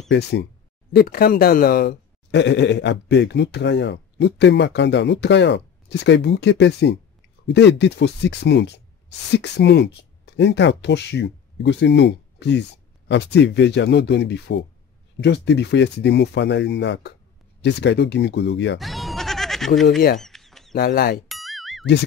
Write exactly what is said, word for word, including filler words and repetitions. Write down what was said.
Person. Babe, calm down now. Eh, eh, eh, eh, abeg, no try am. No tell me calm down. No try am. Jessica, you be wicked person. We dey date for six months. Six months. Anytime I touch you, you go say no, please. I'm still a virgin. I've not done it before. Just day before yesterday, Mo finally knack. Jessica, you don't give me gonorrhea. Gonorrhea? Na lie. Jessica.